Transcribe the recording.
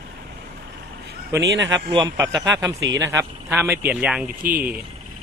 ตัวนี้นะครับรวมปรับสภาพทำสีนะครับ ถ้าไม่เปลี่ยนยางอยู่ที่